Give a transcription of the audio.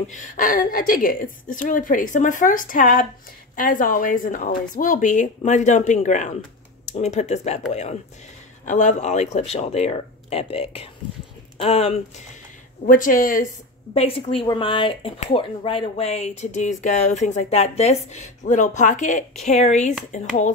I dig it. It's really pretty. So my first tab, as always and always will be, my dumping ground. Let me put this bad boy on. I love OliClips, y'all. They are epic. Which is basically where my important right away to-dos go, things like that. This little pocket carries and holds.